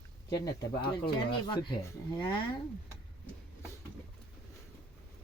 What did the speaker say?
Cennette bir akıl var, süper. Ya.